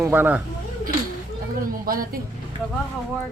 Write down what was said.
Bana. Ano mong bana ti? Trabaho, work.